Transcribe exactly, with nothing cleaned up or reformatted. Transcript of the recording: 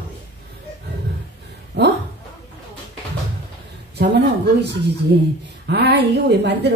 어? 잘못하면 거기식이지. 아, 이거 왜 만들어?